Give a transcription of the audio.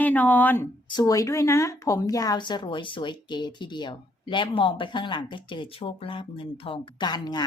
น่นอน สวยด้วยนะ ผมยาวสรวยสวยเก๋ทีเดียว และมองไปข้างหลังก็เจอโชคลาภเงินทองการงาน